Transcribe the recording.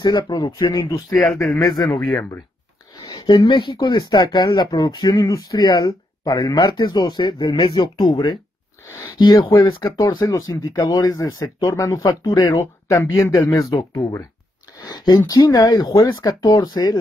La producción industrial del mes de noviembre. En México destacan la producción industrial para el martes 12 del mes de octubre y el jueves 14 los indicadores del sector manufacturero también del mes de octubre. En China, el jueves 14,